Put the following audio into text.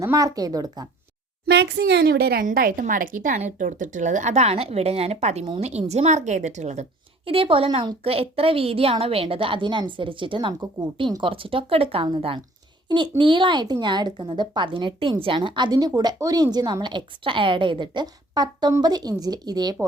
Mark ചെയ്ത് കൊടുക്കാം. Maxi ഞാനിവിടെ രണ്ടായിട്ട് മടക്കിയിട്ടാണ് ഇട്ട് കൊടുത്തിട്ടുള്ളത്. അതാണ് ഇവിടെ ഞാൻ 13 ഇഞ്ച് മാർക്ക് ചെയ്തിട്ടുള്ളത്. ഇതേപോലെ നമുക്ക് എത്ര വീതിയാണോ വേണ്ടത് അതിനനുസരിച്ചിട്ട് നമുക്ക് കൂട്ടിയും കുറച്ചിട്ടൊക്കെ എടുക്കാവുന്നതാണ്. ഇനി നീളമായിട്ട് ഞാൻ എടുക്കുന്നത് 18 ഇഞ്ചാണ്. അതിന്റെ കൂടെ 1 ഇഞ്ച് നമ്മൾ എക്സ്ട്രാ ആഡ് ചെയ്തിട്ട് 19 ഇഞ്ചിൽ ഇതേപോലെ.